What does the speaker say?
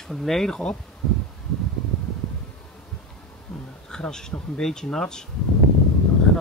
Volledig op. Het gras is nog een beetje nat. Het gras.